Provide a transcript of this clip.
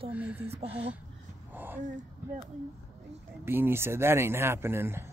Stole Maisie's ball. Beanie said that ain't happening.